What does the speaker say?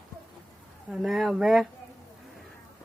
અને અમે.